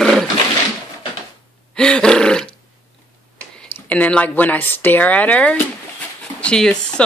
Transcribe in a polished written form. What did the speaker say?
And then like when I stare at her, she is so